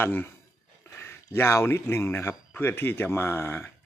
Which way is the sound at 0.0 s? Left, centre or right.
Left.